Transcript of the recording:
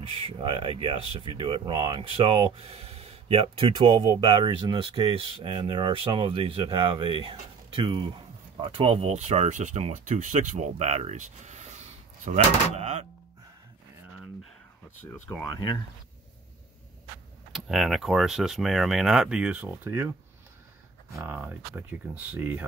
I guess, if you do it wrong. So, yep, two 12-volt batteries in this case, and there are some of these that have a two 12-volt starter system with two 6-volt batteries. So that's that. And let's see what's going on here. And of course, this may or may not be useful to you, but you can see